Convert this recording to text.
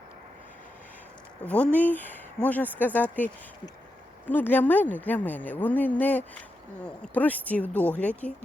Вони, можна сказати, ну для мене, вони не прості в догляді.